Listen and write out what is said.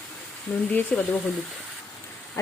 নুন দিয়েছি, এবার দেবো হলুদ।